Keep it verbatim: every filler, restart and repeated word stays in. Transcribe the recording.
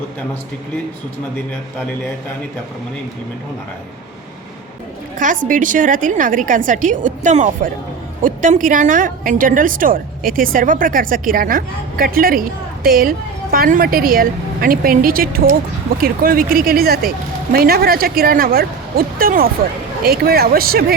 त्यांना स्ट्रिक्टली सूचना देण्यात आलेल्या आहेत आणि त्याप्रमाणे इम्प्लिमेंट होणार आहे. खास बीड शहरातील नागरिकांसाठी उत्तम ऑफर. उत्तम किराणा and general store येथे सर्व प्रकारचा किराणा, कटलरी, तेल, पान मटेरियल आणि पेंडीचे ठोक व किरकोळ विक्री केली जाते. महिनाभराच्या किराणावर उत्तम ऑफर. एक वेळ अवश्य भेट.